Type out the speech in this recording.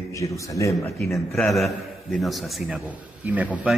Jerusalém, aqui na entrada de nossa sinagoga. E me acompanha.